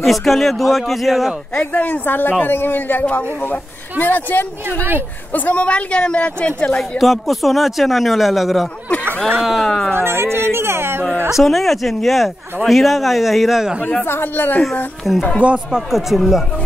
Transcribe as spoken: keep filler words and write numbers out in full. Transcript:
इसका लिए दुआ कीजिएगा। एकदम इंशाअल्लाह करेंगे, मिल जाएगा बाबू मोबाइल। मेरा चेन उसका मोबाइल क्या है, मेरा चेन चला गया। तो आपको सोना चेन आने वाला है लग रहा। सोने का चेन गया है, हीरा का आएगा, हीरा का। इंशाअल्लाह रहमान। गौस पाक का चिल्ला।